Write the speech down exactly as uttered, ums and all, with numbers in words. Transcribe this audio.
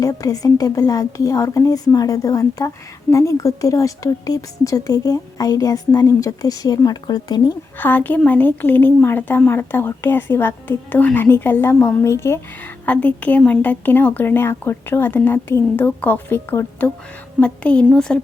Presentable ಆಗಿ organise ಮಾಡೋದು ಅಂತ ನನಗೆ ಗೊತ್ತಿರೋ ಅಷ್ಟು ಟಿಪ್ಸ್ ಜೊತೆಗೆ ಐಡಿಯಾಸ್ನ ನಿಮ್ಮ ಜೊತೆ ಶೇರ್ ಮಾಡ್ಕೊಳ್ತೀನಿ. ಹಾಗೆ ಮನೆ ಕ್ಲೀನಿಂಗ್ ಮಾಡ್ತಾ ಮಾಡ್ತಾ ಹೊಟ್ಟೆ ಹಸಿವಾಗ್ತಿತ್ತು ನನಗೆಲ್ಲ, ಮಮ್ಮಿಗೆ. ಅದಕ್ಕೆ ಮಂಡಕ್ಕಿನ ಒಗ್ಗರಣೆ ಹಾಕ್ಕೊಟ್ರು. ಅದನ್ನು ತಿಂದು ಕಾಫಿ ಕೊಟ್ಟು ಮತ್ತು ಇನ್ನೂ ಸ್ವಲ್ಪ.